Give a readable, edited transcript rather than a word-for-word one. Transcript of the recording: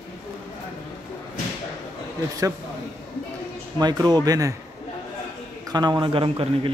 ये सब micro oven है खाना वाना गर्म करने के लिए।